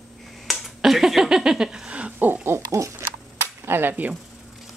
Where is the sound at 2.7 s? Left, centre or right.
Right.